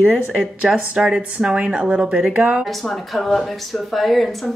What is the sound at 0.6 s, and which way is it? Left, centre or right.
A woman's voice, centre.